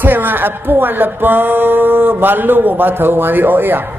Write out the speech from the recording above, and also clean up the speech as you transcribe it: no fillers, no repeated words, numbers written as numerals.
ထဲဝဲအပူဝဲလပၢ ဘၣ်လိၣ်ဘၣ်ထၢဝဲဒ်အီၣ်အ့ၣ်ဧါ.